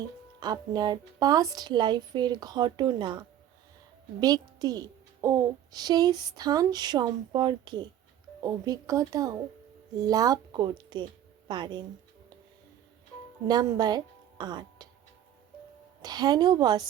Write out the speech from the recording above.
আপনার পাস্ট লাইফের ঘটনা, ব্যক্তি ও সেই স্থান সম্পর্কে অভিজ্ঞতাও লাভ করতে পারেন। নাম্বার 8, ধ্যানবস্থা।